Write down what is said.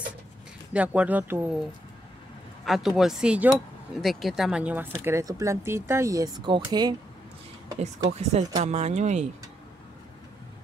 De acuerdo a tu bolsillo, de qué tamaño vas a querer tu plantita, y escoges el tamaño y.